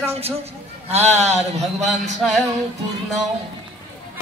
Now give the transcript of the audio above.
অংশ, আর ভগবান স্বয়ং পূর্ণ।